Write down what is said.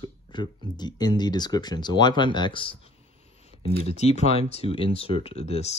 In the description. So y prime x, you need a d prime to insert this.